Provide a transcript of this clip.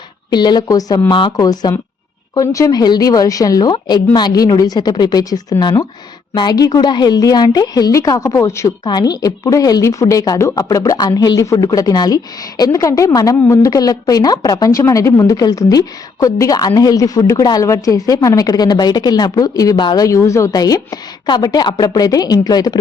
పిల్లల కోసం, మా కోసం కొంచెం హెల్దీ వర్షన్లో egg Maggi noodles అయితే ప్రిపేర్ చేస్తున్నాను. మ్యాగీ కూడా హెల్దీ అంటే హెల్దీ కాకపోవచ్చు, కానీ ఎప్పుడు హెల్దీ ఫుడ్డే కాదు, అప్పుడప్పుడు అన్హెల్దీ ఫుడ్ కూడా తినాలి. ఎందుకంటే మనం ముందుకెళ్ళకపోయినా ప్రపంచం అనేది ముందుకెళ్తుంది. కొద్దిగా అన్హెల్దీ ఫుడ్ కూడా అలవాటు చేస్తే మనం ఎక్కడికైనా బయటకు వెళ్ళినప్పుడు ఇవి బాగా యూజ్ అవుతాయి. కాబట్టి అప్పుడప్పుడైతే ఇంట్లో అయితే.